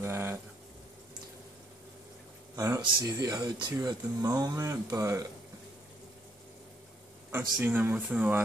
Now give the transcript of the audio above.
That. I don't see the other two at the moment, but I've seen them within the last